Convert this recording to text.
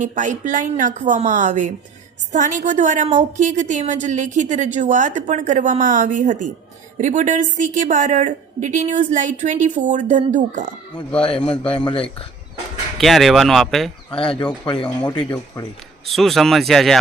Pipeline નાખવામાં આવે. સ્થાનિકો દ્વારા મૌખિક તેમજ લેખિત રજૂઆત પણ કરવામાં આવી હતી. Reporter CK Barad, DT news live 24, Dhandhuka. Hemantbhai Malek. ક્યાં રહેવાનું આપે? અહીંયા જોગફળી, મોટી જોગફળી. શું સમસ્યા છે?